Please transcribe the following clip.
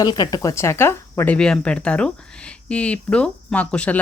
కట్టుకొచ్చాక వడిబియ్యం పెడతారు. ఇప్పుడు మా కుశల.